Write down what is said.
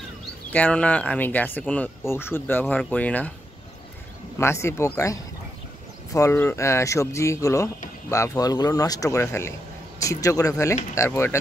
কেননা আমি গাছে কোনো ওষুধ ব্যবহার করি না। মাছি পোকায় ফল সবজিগুলো বা ফলগুলো নষ্ট করে ফেলে, ছিদ্র করে ফেলে, তারপর এটা।